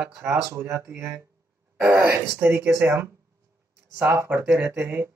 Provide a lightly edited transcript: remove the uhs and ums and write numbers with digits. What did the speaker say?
खराश हो जाती है। इस तरीके से हम साफ करते रहते हैं।